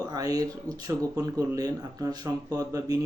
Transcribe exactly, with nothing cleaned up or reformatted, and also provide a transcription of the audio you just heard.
আয়ের উৎস গোপন করলেন, আপনার সম্পদ বা বিনিয়োগ।